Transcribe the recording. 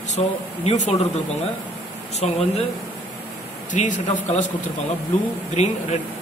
So new ஃபோல்டருக்குள்ள போங்க. So அங்கே வந்து 3 set of colours கொடுத்துருப்பாங்க, blue, green, red.